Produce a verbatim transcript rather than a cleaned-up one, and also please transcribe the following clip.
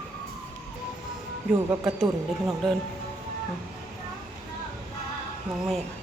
อยู่กับกระตุนเด้อพี่น้องเดิน น้องเมฆ